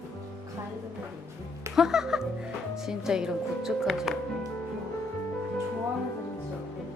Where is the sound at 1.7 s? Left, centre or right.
Centre.